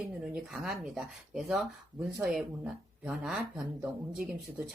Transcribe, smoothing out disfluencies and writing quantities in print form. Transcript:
있는 운이 강합니다. 그래서 문서의 변화, 변동, 움직임수도.